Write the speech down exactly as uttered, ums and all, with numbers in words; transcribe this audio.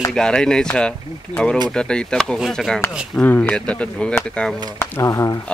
गाह्रै नै छ। हाम्रो उता त इँटाको हुन्छ काम, यता त ढुङ्गाको काम हो।